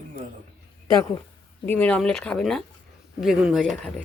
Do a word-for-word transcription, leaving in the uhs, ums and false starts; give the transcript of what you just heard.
দেখো, ডিমের অমলেট খাবে না, বেগুন ভাজা খাবে।